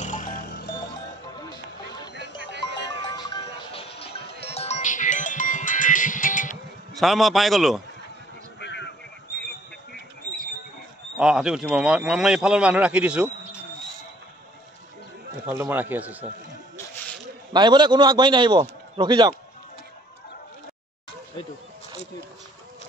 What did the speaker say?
Sir, মই পাই গ'লোঁ। অঁ, হাতী উঠিব। মই এইফালৰ মানুহ ৰাখি দিছোঁ, এইফালটো মই ৰাখি আছোঁ ছাৰ। নাহিব দেই, কোনো আগবাঢ়ি নাহিব, ৰখি যাওক। এইটো।